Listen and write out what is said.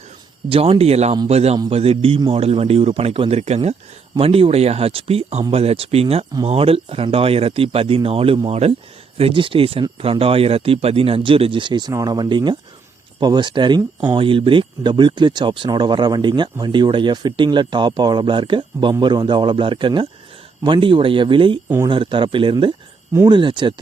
John Deere 5050 D model வண்டி விற்பனைக்கு வந்திருக்குங்க. வண்டியுடைய HP 50 ஹெச்பிங்க. Model 2014 model, registration 2015 registration ஆன வண்டிங்க. Power steering, oil brake, double clutch ஆப்ஷனோட வர்ற வண்டிங்க. வண்டியுடைய ஃபிட்டிங்கில் டாப் அவைலபிளாக இருக்குது, பம்பர் வந்து அவைலபிளாக இருக்குங்க. வண்டியுடைய விலை ஓனர் தரப்பிலிருந்து 3 லட்சத்தி